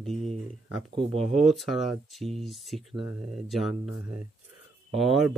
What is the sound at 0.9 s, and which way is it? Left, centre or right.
Speech, right.